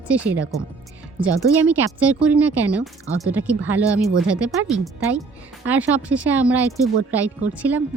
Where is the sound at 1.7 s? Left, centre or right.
Centre.